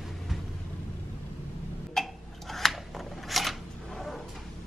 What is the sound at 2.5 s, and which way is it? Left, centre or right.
Shuffling cards, centre.